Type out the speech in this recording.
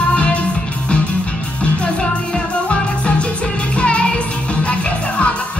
There's only ever one exception to the case. That keeps it on the